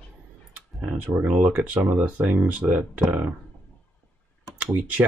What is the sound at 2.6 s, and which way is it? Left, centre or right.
Speech, right.